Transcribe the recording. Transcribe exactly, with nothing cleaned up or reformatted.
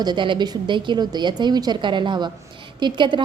होतं, त्याला बेशुद्धही केलं होतं, याचाही विचार करायला हवा. तितक्यात.